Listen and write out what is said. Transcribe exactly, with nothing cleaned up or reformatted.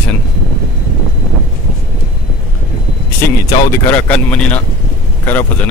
ꯏꯁꯤꯡ ꯏꯆꯥꯎꯗꯤ ꯈꯔ ꯀꯟꯕꯅꯤꯅ ꯈꯔ ꯐꯖꯅ।